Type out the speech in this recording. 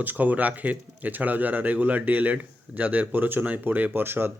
খোঁজখবর রাখে, এছাড়াও যারা রেগুলার ডিএলএড, যাদের প্ররোচনায় পড়ে পর্ষদ।